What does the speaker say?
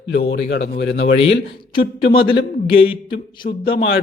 Lorry കടന്നു വരുന്ന വഴിയിൽ ചുറ്റുമതിലും ഗേറ്റും ശുദ്ധമായ.